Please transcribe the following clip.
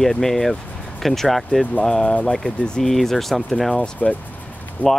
He may have contracted like a disease or something else, but a lot.